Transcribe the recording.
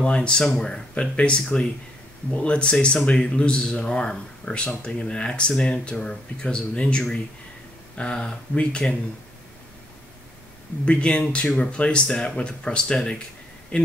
Line somewhere, but basically, well, let's say somebody loses an arm or something in an accident or because of an injury, we can begin to replace that with a prosthetic.